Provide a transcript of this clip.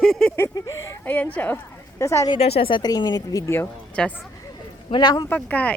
Ayan siya, oh. Sasali daw siya sa 3-minute video. Chas. Wala akong pagkain.